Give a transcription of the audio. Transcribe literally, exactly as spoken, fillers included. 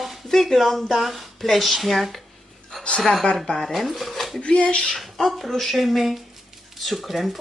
Wygląda pleśniak z rabarbarem. Wierzch opruszymy cukrem.